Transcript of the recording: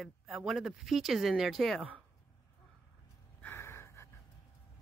One of the peaches in there too.